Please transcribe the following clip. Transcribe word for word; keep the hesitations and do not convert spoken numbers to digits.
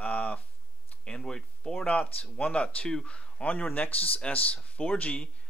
Uh, Android four point one point two on your Nexus S four G.